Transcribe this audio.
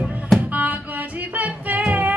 Água de beber.